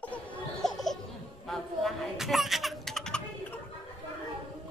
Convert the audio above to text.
បើខ្លះ។